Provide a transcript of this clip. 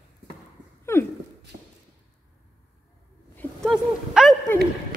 It doesn't open.